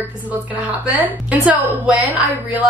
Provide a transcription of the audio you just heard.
This is what's gonna happen. And so when I realized